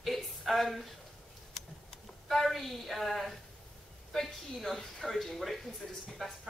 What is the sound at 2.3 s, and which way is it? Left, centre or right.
A woman's voice, centre.